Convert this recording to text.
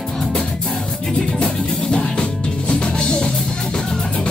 You can't tell me you were lying. She said I told her.